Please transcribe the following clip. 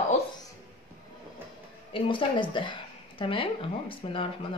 اقص المثلث ده. تمام اهو، بسم الله الرحمن.